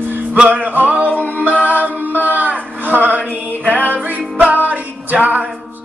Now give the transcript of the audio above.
But oh my, my, honey, everybody dies.